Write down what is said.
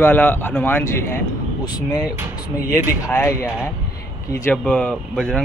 वाला हनुमान जी हैं उसमें ये दिखाया गया है कि जब बजरंग।